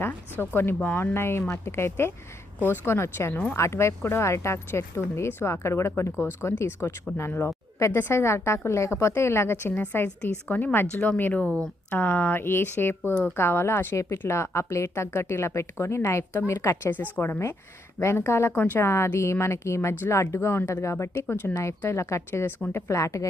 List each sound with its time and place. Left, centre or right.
0.0 s a woman's voice: left